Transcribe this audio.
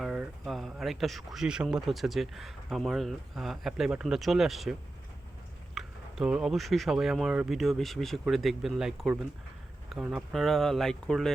আর আরেকটা খুশির সংবাদ হচ্ছে যে আমার অ্যাপ্লাই বাটনটা চলে আসছে। তো অবশ্যই সবাই আমার ভিডিও বেশি বেশি করে দেখবেন, লাইক করবেন, কারণ আপনারা লাইক করলে।